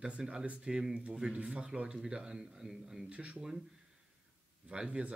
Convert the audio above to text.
Das sind alles Themen, wo wir die Fachleute wieder an den Tisch holen, weil wir